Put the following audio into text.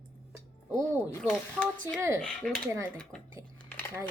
오, 이거 파우치를 이렇게 해놔야 될 것 같아. 자,